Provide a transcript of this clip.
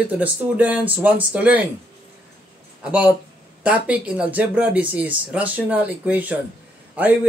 To the students wants to learn about topic in algebra, this is rational equation. I will